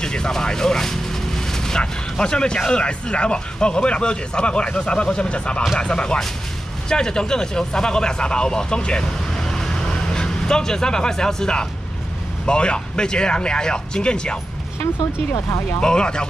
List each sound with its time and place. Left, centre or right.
0.0 s speech: centre
9.4 s vehicle: centre
12.4 s speech: left
15.8 s speech: left